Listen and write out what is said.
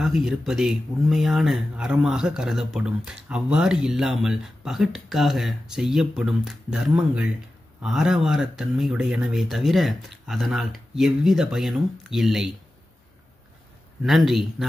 இருப்பதே உண்மையான அறமாக கருதப்படும். அவ்வாறு இல்லாமல் பகட்டுக்காக செய்யப்படும் தர்மங்கள் ஆரவாரத்தன்மையுடையனவே தவிர அதனால் எவ்வித பயனும் இல்லை. நன்றி.